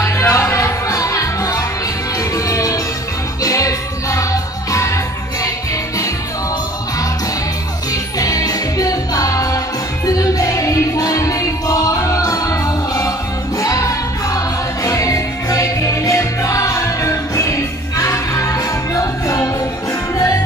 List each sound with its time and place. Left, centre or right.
0.0 s music: left
7.9 s music: left